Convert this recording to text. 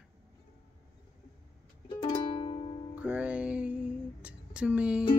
Great to me.